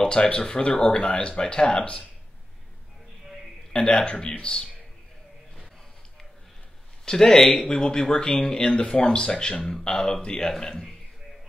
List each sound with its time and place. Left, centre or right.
0.1 s speech: left
3.7 s speech: left
7.1 s speech: centre